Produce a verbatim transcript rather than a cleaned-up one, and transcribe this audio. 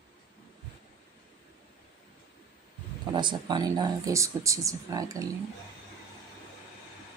थोड़ा सा पानी डाल के इसको अच्छे से फ्राई कर लेंगे।